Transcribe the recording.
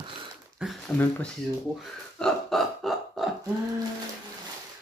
Ah, même pas 6 euros.